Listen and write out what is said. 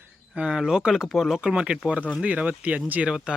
Local market போகிறது வந்து 25, 26.